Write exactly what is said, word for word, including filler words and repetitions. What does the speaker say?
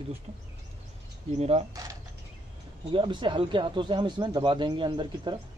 दोस्तों ये मेरा हो गया। अब इसे हल्के हाथों से हम इसमें दबा देंगे अंदर की तरफ।